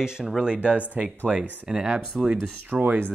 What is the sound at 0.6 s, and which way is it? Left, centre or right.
Speech, right.